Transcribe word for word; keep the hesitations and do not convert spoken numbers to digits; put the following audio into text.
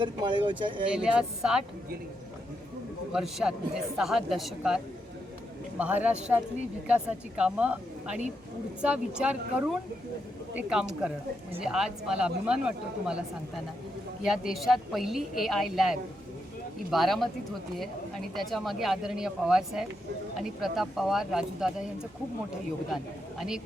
माळेगावच्या या गेल्या साठ वर्षात, म्हणजे सहा दशकात महाराष्ट्रातली विकासाची कामं आणि पुढचा विचार करून ते काम करणं, म्हणजे आज मला अभिमान वाटतो तुम्हाला सांगताना की या देशात पहिली ए I lab ही बारामतीत होती आहे आणि त्याच्यामागे आदरणीय पवारसाहेब आणि प्रताप पवार, राजूदादा यांचं खूप मोठं योगदान आहे. अनेक.